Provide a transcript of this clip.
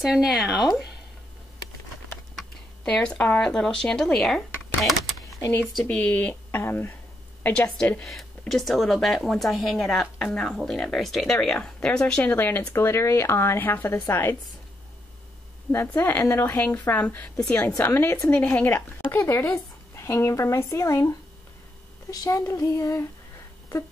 So now, there's our little chandelier, okay? It needs to be adjusted just a little bit once I hang it up. I'm not holding it very straight. There we go. There's our chandelier, and it's glittery on half of the sides. That's it, and it'll hang from the ceiling. So I'm going to get something to hang it up. Okay, there it is, hanging from my ceiling. The chandelier, the